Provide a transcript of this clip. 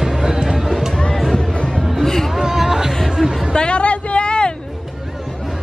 ¡Te agarras bien!